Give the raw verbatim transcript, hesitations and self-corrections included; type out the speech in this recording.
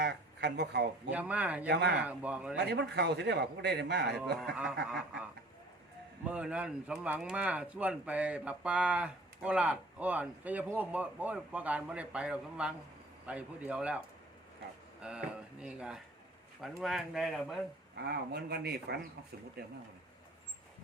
คันบ่เข้าผม อย่ามาอย่ามาบอกเลย วันนี้มันเข้าสิได้ว่าผมได้ได้มา อ๋อเอาเอาเอาเมื่อนั้นสมหวังมาส่วนไปผับปลาโคราชอ้อนชัยภูมิบ่บ่ประการบ่ได้ไปหรอกสมหวังไปผู้เดียวแล้ว ครับ เออนี่ก็ฝันว่างได้ละเบิ่ง อ้าวเหมือนกันนี่ฝันเอาสมมุติเดี๋ยวมาเลย